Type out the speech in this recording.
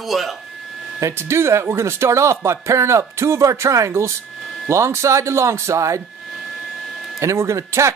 Well. And to do that, we're going to start off by pairing up two of our triangles, long side to long side, and then we're going to tack